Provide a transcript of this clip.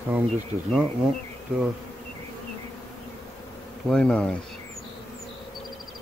Tom just does not want to play nice.